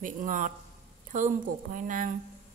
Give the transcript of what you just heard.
Vị ngọt, thơm của khoai lang.